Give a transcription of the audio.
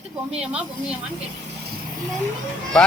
பொம்மியம்மா பொம்மியம்மான்னு கேட்டு.